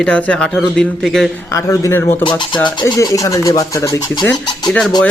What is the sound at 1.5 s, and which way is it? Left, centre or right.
Speech, centre.